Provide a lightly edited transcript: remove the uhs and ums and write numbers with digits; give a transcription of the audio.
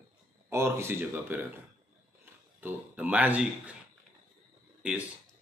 और किसी जगह पे रहता है। तो the magic is.